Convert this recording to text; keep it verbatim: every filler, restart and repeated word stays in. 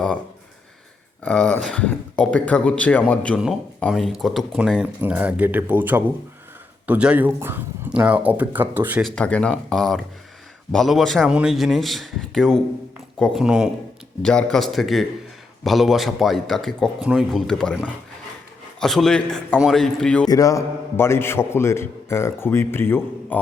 অপেক্ষা করছে আমার জন্য, আমি কতক্ষণে গেটে পৌঁছাবো। তো যাই হোক, অপেক্ষার তো শেষ থাকে না। আর ভালোবাসা এমনই জিনিস, কেউ কখনো যার কাছ থেকে ভালোবাসা পায় তাকে কখনোই ভুলতে পারে না। আসলে আমার এই প্রিয়, এরা বাড়ির সকলের খুবই প্রিয়।